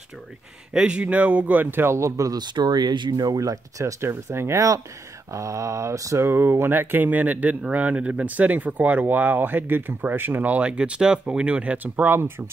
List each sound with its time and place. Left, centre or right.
0.7 s speech: centre; by 2.3 s right
3.1 s speech: right
4.1 s speech: right
5.3 s mantra: right
6.1 s speech: right